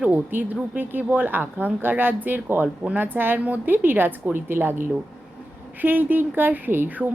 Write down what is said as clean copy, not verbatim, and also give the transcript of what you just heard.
অতীত রূপে কেবল আকাঙ্ক্ষা রাজ্যের কল্পনা ছায়ার মধ্যে বিরাজ করিতে লাগিল। সেই দিনকার সেই।